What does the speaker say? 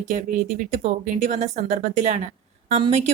വേദി വിട്ടു പോകേണ്ടി വന്ന സന്ദർഭത്തിലാണ് അമ്മയ്ക്ക്.